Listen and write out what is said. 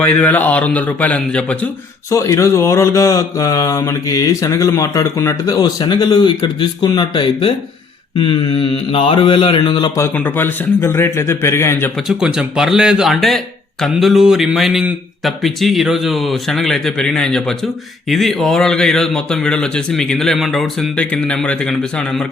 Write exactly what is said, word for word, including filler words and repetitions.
ఐదు వేల ఆరు వందల రూపాయలు అని చెప్పొచ్చు. సో ఈరోజు ఓవరాల్గా ఆ, మనకి శనగలు మాట్లాడుకున్నట్టయితే, ఓ శనగలు ఇక్కడ తీసుకున్నట్టయితే మ్మ్, ఆరు వేల రెండు వందల పదకొండు రూపాయలు శనగల రేట్లు అయితే పెరిగాయని చెప్పొచ్చు. కొంచెం పర్లేదు, అంటే కందులు రిమైనింగ్ తప్పించి ఈరోజు శనగలు అయితే పెరిగినాయని చెప్పొచ్చు. ఇది ఓవరాల్గా ఈరోజు మొత్తం వీడియోలో వచ్చేసి. మీకు ఇందులో ఏమైనా డౌట్స్ ఉంటే కింద నెంబర్ అయితే కనిపిస్తే ఆ నెంబర్.